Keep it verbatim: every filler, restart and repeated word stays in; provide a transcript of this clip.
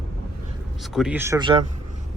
Скоріше вже.